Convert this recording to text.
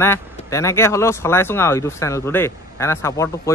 মানে তেনেকৈ হ'লেও চলাইছোঁ আৰু ইউটিউব চেনেলটো দেই, সেইকাৰণে ছাপৰ্টটো।